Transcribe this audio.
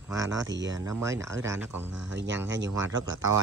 Hoa nó thì nó mới nở ra, nó còn hơi nhăn ha, nhưng hoa rất là to.